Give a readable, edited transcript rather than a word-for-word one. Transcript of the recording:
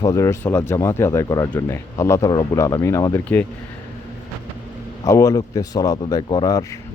ফজরের সালাত জামাতে আদায় করার জন্যে। আল্লাহ তাআলা রব্বুল আলামিন আমাদেরকে আউয়াল ওয়াক্তে সালাত আদায় করার।